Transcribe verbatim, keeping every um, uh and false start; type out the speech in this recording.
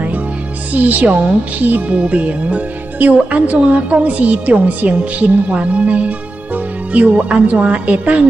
时常起无明，又按怎讲是众生轻犯呢？又按怎会当？